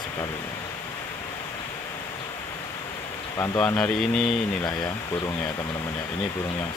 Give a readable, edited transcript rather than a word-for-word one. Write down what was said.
Sekali. Pantauan hari ini inilah ya burungnya teman-teman ya. Ini burung yang